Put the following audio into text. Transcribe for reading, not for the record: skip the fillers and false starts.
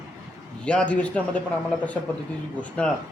या अधिवेशनामध्ये पण आम्हाला तशा पद्धतीची घोषणा.